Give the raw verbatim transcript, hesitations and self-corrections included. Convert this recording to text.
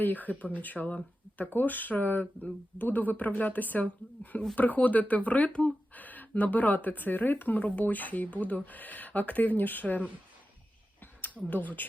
Їх і помічала. Також е, буду виправлятися, приходити в ритм, набирати цей ритм робочий і буду активніше долучатися.